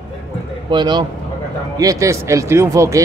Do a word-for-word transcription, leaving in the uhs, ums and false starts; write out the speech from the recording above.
Bueno, y este es el triunfo que